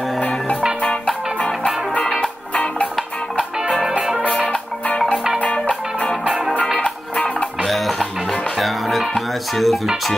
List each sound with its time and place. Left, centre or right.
1.0 s music: centre
6.8 s music: left
7.6 s music: centre